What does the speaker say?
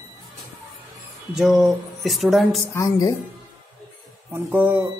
जो स्टूडेंट्स आएंगे उनको।